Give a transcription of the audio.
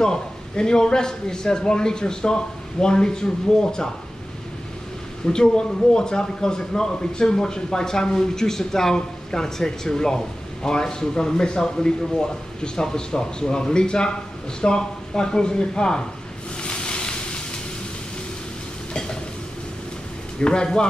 Stock. In your recipe it says 1 litre of stock, 1 litre of water. We don't want the water because if not it'll be too much, and by the time we reduce it down it's going to take too long. Alright, so we're going to miss out the litre of water, just have the stock. So we'll have a litre of stock, that goes in your pan. Your red wine.